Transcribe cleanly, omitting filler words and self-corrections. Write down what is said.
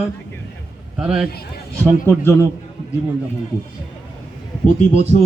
তারা এক সংকটজনক জীবনযাপন করছে। প্রতি বছর।